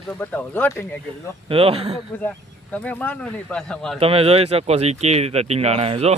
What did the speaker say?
તો બતાવો, જો ટીંગાઈ ગયું, જો. જો. તમે માનો નહીં પાછા મારે. તમે જોઈ શકો છો ઈ કેવી રીતે ટીંગાણા છે, જો.